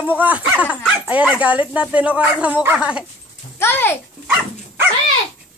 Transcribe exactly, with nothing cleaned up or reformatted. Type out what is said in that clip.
Mukha. Ayan, nagalit na. Tinuka sa mukha. Kami! Kami!